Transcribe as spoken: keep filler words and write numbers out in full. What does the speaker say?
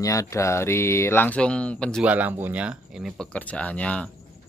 Dari langsung penjual lampunya, ini pekerjaannya.